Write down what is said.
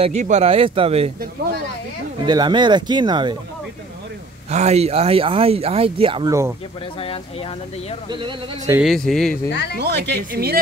Aquí para esta, ve. De la mera esquina, ve. Ay, ay, ay, ay, diablo. Que por eso ellas andan de hierro. Sí, sí, sí. No, es que, mire.